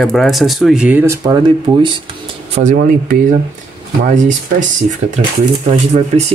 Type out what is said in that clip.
Quebrar essas sujeiras para depois fazer uma limpeza mais específica, tranquilo? Então a gente vai precisar.